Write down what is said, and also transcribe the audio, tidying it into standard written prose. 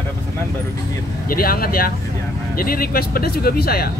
Ada pesanan baru bikin. Jadi anget ya. Jadi anget. Jadi request pedas juga bisa ya?